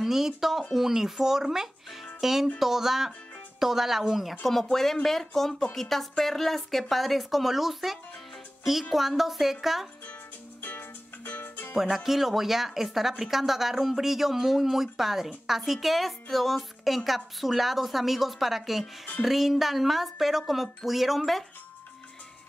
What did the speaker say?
Bonito, uniforme en toda la uña. Como pueden ver, con poquitas perlas, qué padre es como luce. Y cuando seca, bueno, aquí lo voy a estar aplicando, agarra un brillo muy, muy padre. Así que estos encapsulados, amigos, para que rindan más, pero como pudieron ver,